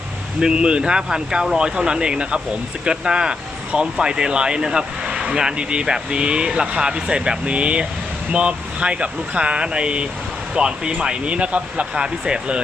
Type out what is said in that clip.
15,900 เท่านั้นเองนะครับผมสเกิร์ตหน้าพร้อมไฟ daylight นะครับ งานดีๆ แบบนี้ราคาพิเศษแบบนี้ มอบให้กับลูกค้าในก่อนปีใหม่นี้นะครับ ราคาพิเศษเลย